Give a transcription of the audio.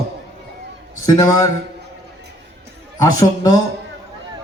সিনেমার আসন্ন।